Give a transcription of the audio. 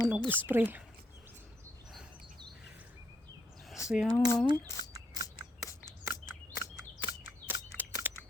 Og spray. Sayang oh.